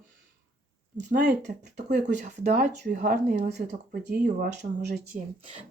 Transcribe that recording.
знаєте, про таку якусь вдачу і гарний розвиток подій у вашому житті.